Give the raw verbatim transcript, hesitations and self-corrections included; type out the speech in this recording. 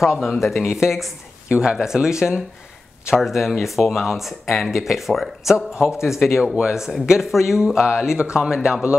Problem that they need fixed, you have that solution, charge them your full amount and get paid for it. So hope this video was good for you. Uh, leave a comment down below.